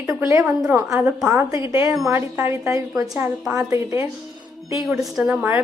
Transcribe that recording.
வீட்டுக்குள்ளேயே வந்துடும். அதை பார்த்துக்கிட்டே மாடி தாவி தாவி போச்சு. அதை பார்த்துக்கிட்டே டீ குடிச்சிட்டு இருந்தால் மழை.